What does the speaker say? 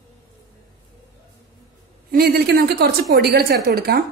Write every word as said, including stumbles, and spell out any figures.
ഇനി ഇതിലേക്ക് നമുക്ക് കുറച്ച് പൊടികൾ ചേർത്ത് കൊടുക്കാം.